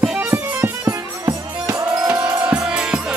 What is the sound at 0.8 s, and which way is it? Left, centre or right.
Music, right.